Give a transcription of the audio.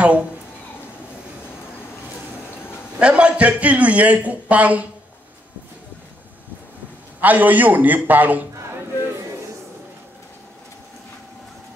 O. Ẹ má jẹ́ kí ìlú yẹn kú parun. Ayọ̀ yìí ò ní parun.